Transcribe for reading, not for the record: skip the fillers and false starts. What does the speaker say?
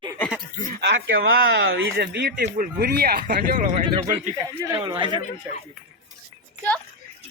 આ કે વાવ, is a beautiful Bhuriya. જો ઓલો વાંદરો બોલતી, ઓલો વાંદરો.